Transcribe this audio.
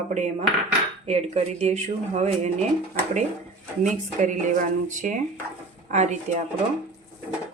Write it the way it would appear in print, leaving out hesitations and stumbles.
આપણે એમાં એડ કરી દઈશું. હવે એને આપણે મિક્સ કરી લેવાનું છે. આ રીતે આપણો.